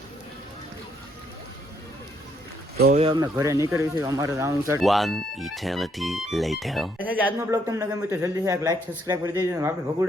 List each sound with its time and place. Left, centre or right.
2.7 s speech: right
3.0 s speech: centre
4.8 s speech: centre